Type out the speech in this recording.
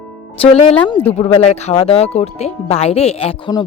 চলে এলাম দুপুরবেলার খাওয়া দাওয়া করতে। বাইরে এখনও।